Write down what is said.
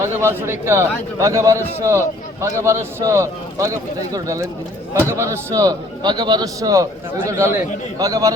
পাকা 1200 টাকা, পাকা 1200, পাকা 1200, পাকা এই করে ডালেন, পাকা 1200, পাকা 1200, ওই করে ডালেন, পাকা।